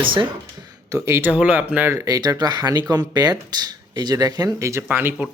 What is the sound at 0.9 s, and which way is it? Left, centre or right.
Speech, right.